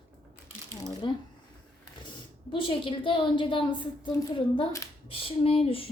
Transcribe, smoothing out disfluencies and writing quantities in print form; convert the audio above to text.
Öyle. Bu şekilde önceden ısıttığım fırında pişirmeyi düşünüyorum.